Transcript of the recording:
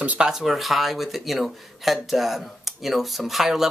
Some spots were high with, you know, had you know, some higher level.